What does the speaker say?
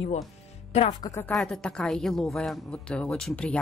Него травка какая-то такая еловая, вот очень приятная.